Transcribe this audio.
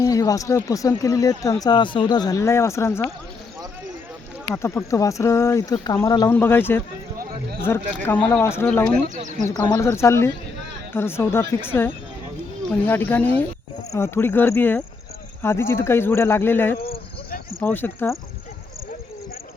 हे वासरं पसंत केलेली आहेत, त्यांचा सौदा झालेला आहे वासरांचा. आता फक्त वासरं इथं कामाला लावून बघायचे आहेत. जर कामाला वासरं लावून, म्हणजे कामाला जर चालली तर सौदा फिक्स आहे. पण या ठिकाणी थोडी गर्दी आहे. आधीच इथं काही जोड्या लागलेल्या आहेत, पाहू शकता.